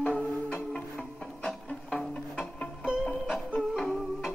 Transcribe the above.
(no speech)